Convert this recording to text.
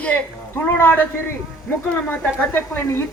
ತುಳುನಾಡ ಸಿರಿ ಮುಕುಲ ಮಾತ ಕತೆಕ್ಲೆನ್.